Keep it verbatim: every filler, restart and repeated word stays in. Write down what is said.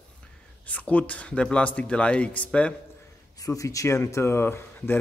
Scut de plastic de la E X P, suficient de